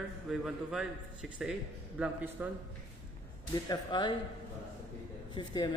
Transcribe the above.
Wave 125, 68, blank piston, bit FI, 50 mm.